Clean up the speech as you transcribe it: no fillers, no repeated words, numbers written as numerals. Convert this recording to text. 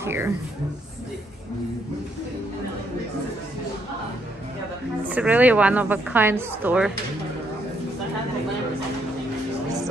Here. It's really one of a kind store.